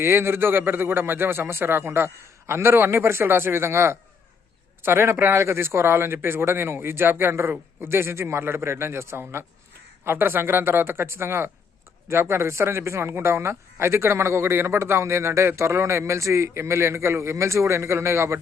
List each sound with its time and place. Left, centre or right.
0.0 s speech: right